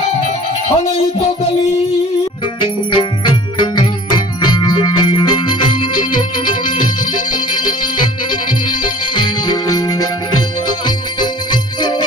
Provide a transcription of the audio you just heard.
અને ઈ તો દલી.